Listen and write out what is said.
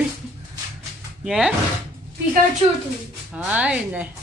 Nie? Pikachu tu. Fajne.